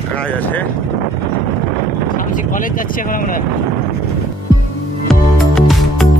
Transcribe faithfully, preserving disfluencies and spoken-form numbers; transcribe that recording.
কাজ আছে। কলেজ যাচ্ছি এখন আমরা।